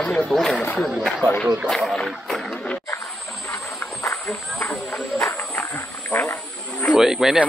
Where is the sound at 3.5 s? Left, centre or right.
Left.